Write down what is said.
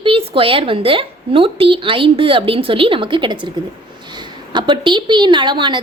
Square வந்து 105 அப்படின்னு சொல்லி நமக்கு கிடைச்சிருக்குது. அப்போ டிபியின் அளவானது.